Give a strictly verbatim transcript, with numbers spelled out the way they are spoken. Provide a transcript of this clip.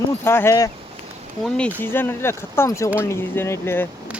શું થાય? ઊનની સિઝન એટલે ખતમ છે, ઊનની સિઝન એટલે.